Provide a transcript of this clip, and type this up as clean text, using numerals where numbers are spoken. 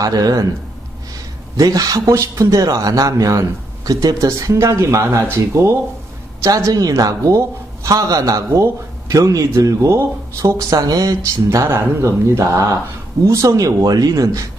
말은 내가 하고 싶은 대로 안 하면 그때부터 생각이 많아지고 짜증이 나고 화가 나고 병이 들고 속상해진다라는 겁니다. 우성의 원리는